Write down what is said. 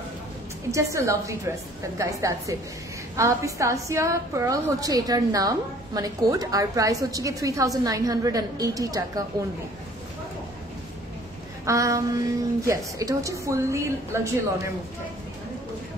Just a lovely dress, guys, that's it. Pistacia pearl হচ্ছে এটার নাম, মানে কোড, আর প্রাইস হচ্ছে কি 3980 টাকা অনলি। ইয়েস, এটা হচ্ছে ফুললি লাক্সারি লনের মধ্যে।